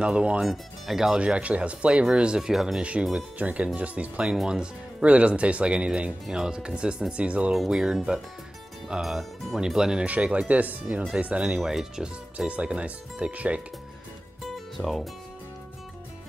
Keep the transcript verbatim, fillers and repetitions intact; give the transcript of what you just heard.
Another one. Eggology actually has flavors. If you have an issue with drinking just these plain ones, it really doesn't taste like anything. You know, the consistency is a little weird, but uh, when you blend in a shake like this, you don't taste that anyway. It just tastes like a nice thick shake. So.